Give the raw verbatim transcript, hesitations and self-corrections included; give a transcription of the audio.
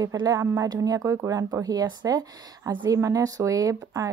এইফালে আম্মাই ধুনীয়াকৈ কোৰাণ পঢ়ি আছে। আজি মানে চোৱেব।